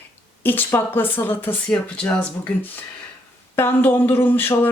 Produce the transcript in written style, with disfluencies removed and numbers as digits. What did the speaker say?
İç bakla salatası yapacağız bugün. Ben dondurulmuş olarak